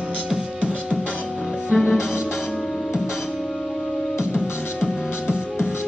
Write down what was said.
(no speech)